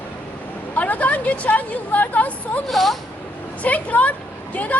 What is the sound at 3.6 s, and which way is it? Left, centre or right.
A woman's voice, left.